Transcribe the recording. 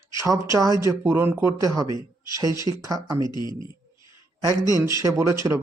সব চাই যে পূরণ করতে হবে সেই শিক্ষা আমি দিইনি। একদিন সে বলেছিল,